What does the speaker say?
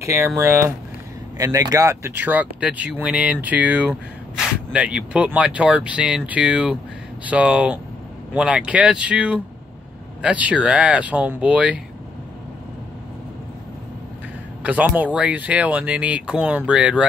Camera, and they got the truck that you went into, that you put my tarps into. So when I catch you, that's your ass, homeboy. Because I'm going to raise hell and then eat cornbread right.